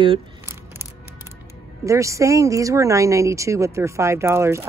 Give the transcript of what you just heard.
They're saying these were $9.92, but they're $5.